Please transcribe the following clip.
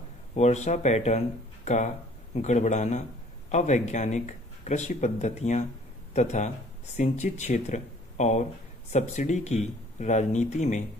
वर्षा pattern का गड़बड़ाना, अवैज्ञानिक कृषि पद्धतियां तथा सिंचित क्षेत्र और सब्सिडी की राजनीति में।